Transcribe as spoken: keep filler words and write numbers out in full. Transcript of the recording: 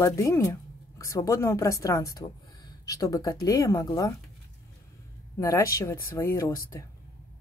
Молодыми к свободному пространству, чтобы каттлея могла наращивать свои росты.